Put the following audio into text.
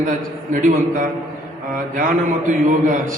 ನಡೆಯುವಂಥ ಧ್ಯಾನ ಮತ್ತು ಯೋಗ.